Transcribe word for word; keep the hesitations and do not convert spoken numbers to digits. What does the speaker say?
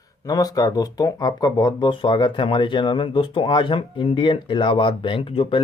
नमस्कार दोस्तों, आपका बहुत बहुत स्वागत है हमारे चैनल में। दोस्तों आज हम इंडियन इलाहाबाद बैंक, जो पहले।